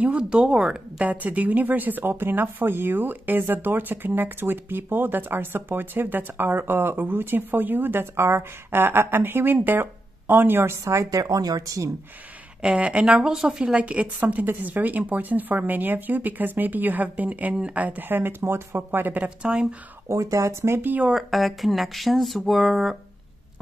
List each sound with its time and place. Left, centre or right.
0.0 s a woman's voice: centre; by 10.8 s right
10.8 s a woman's voice: right
12.6 s a woman's voice: centre
20.1 s speech: right
20.8 s a woman's voice: right
21.1 s speech: centre